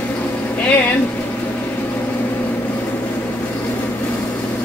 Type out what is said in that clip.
And.